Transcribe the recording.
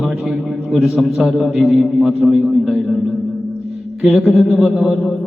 ഭാഷയും ഒരു സംസാര രീതിയും മാത്രമേ ഉണ്ടായിരുന്നുള്ളൂ. കിഴക്ക് നിന്ന് വന്നവർ.